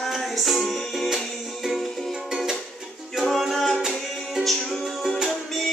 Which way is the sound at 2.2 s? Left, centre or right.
Centre.